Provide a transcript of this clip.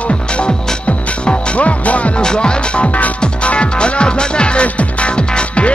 Rock wild inside. And out to Natalie.